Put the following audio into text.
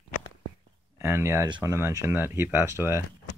And yeah, I just want to mention that he passed away.